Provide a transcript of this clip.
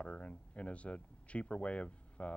And is a cheaper way of